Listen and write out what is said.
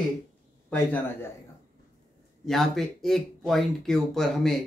पहचाना जाएगा। यहाँ पे एक पॉइंट के ऊपर हमें।